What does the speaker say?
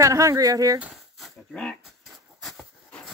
Kind of hungry out here. Got your axe.